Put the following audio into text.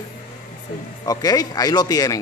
Ok, ahí lo tienen.